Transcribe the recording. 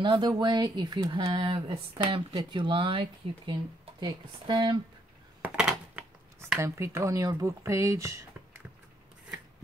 Another way, if you have a stamp that you like, you can take a stamp, stamp it on your book page.